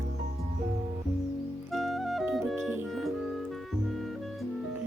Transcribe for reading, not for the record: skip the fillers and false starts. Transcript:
ಇದಕ್ಕೆ ಈಗ.